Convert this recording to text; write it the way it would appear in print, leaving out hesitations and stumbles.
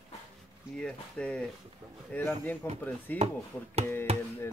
Y eran bien comprensivos porque el